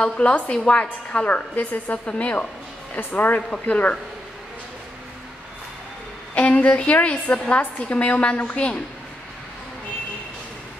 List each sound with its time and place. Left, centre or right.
0.2 s a woman's voice: left
3.0 s a woman's voice: left
6.3 s a woman's voice: left